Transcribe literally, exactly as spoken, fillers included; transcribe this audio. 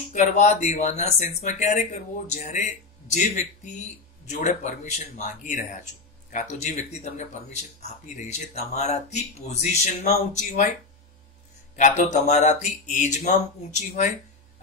કરવા દેવાના સેન્સમાં ક્યારે કરવો? જ્યારે જે વ્યક્તિ જોડે પરમિશન માંગી રહ્યા છો, કાં તો જે વ્યક્તિ તમને પરમિશન આપી રહી છે તમારાથી પોઝિશનમાં ઊંચી હોય, કાં તો તમારાથી એજમાં ઊંચી હોય.